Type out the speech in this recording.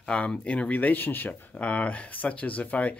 In a relationship, such as if I